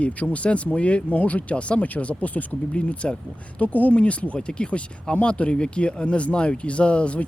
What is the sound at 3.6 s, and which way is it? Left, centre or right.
Speech, left.